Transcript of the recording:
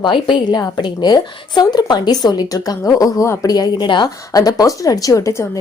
வாய்ப்பே இல்லை அப்படின்னு சவுந்தரபாண்டி சொல்லிட்டு இருக்காங்க. ஓஹோ அப்படியா, என்னடா அந்த போஸ்டர் அடிச்சு ஒட்ட சொன்ன.